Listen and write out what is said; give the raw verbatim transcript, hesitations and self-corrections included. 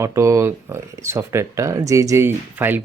Auto সফটওয়্যারটা যে যেই ফাইল।